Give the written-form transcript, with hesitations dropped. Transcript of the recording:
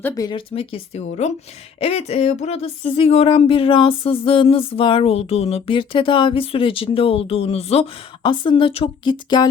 Da belirtmek istiyorum. Evet, burada sizi yoran bir rahatsızlığınız var olduğunu, bir tedavi sürecinde olduğunuzu, aslında çok git gel.